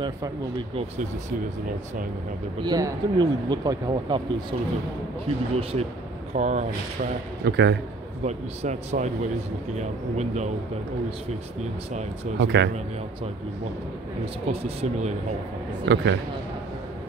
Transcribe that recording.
Matter of fact, when we go upstairs, you see there's an old sign they have there. But it didn't really look like a helicopter. It was sort of a cubical shaped car on a track. Okay. But you sat sideways looking out a window that always faced the inside. So as you went around the outside, you looked. And it was supposed to simulate a helicopter. Okay.